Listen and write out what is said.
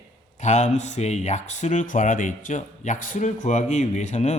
다음 수의 약수를 구하라 돼 있죠. 약수를 구하기 위해서는